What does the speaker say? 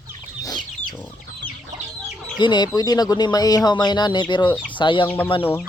So kini pwede na guni maihaw, mga inani, pero sayang man oh.